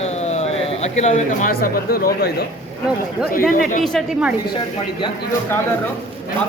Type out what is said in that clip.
ಅಖಿಲ ಹವ್ಯಕ ಮಹಾಸಭಾದ್ದು ಲೋಗೋ ಇದು. ಲೋಗೋ ಇದು. ಇದನ್ನ ಟೀ ಶರ್ಟಿಗೆ ಮಾಡಿದ್ರು. ಶರ್ಟ್ ಮಾಡಿದ್ಯಾ. ಇದು ಕಾಲರು.